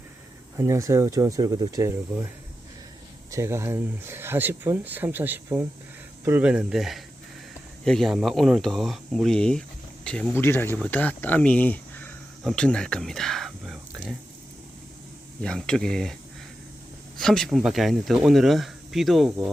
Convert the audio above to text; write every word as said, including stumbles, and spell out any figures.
안녕하세요, 좋은소리 구독자 여러분. 제가 한 사십 분, 삼, 사십 분 불을 뱉는데 여기 아마 오늘도 물이, 제 물이라기보다 땀이 엄청날 겁니다. 한번 해볼게요. 양쪽에 삼십 분밖에 안 했는데 오늘은 비도 오고.